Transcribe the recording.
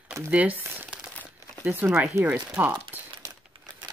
This one right here is popped.